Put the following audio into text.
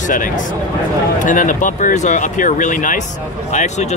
Settings. And then the bumpers are up here really nice. I actually just